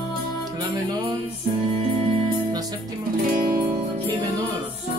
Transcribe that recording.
La menor, la séptima, mi menor.